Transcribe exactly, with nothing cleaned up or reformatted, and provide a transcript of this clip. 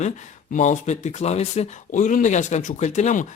Mousepad'li klavyesi. O ürün de gerçekten çok kaliteli ama.